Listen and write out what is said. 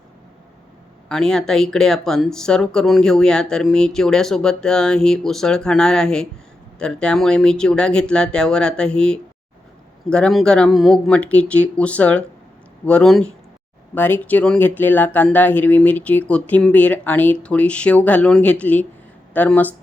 आणि आता इकडे आपण सर्व करून घेऊया. तर मी चिवड्यासोबत ही उसळ खाणार आहे, तर त्यामुळे मी चिवडा घेतला. त्यावर आता ही गरम गरम मूग मटकीची उसळ, वरून बारीक चिरून घेतलेला कांदा, हिरवी मिरची, कोथिंबीर आणि थोडी शेव घालून घेतली तर मस्त.